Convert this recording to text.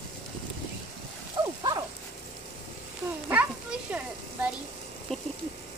Oh, puddle. Probably shouldn't, buddy.